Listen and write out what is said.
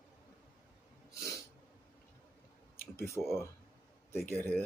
Before they get here.